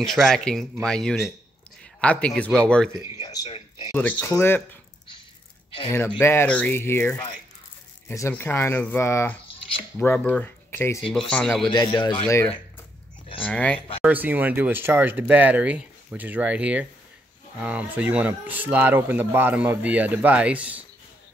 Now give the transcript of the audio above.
Tracking my unit. I think it's well worth it. With a clip and a battery here and some kind of rubber casing. We'll find out what that does later. All right. First thing you want to do is charge the battery, which is right here. So you want to slide open the bottom of the device.